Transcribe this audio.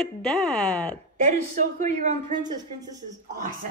At that. That is so cool. Your own princess. Princess is awesome.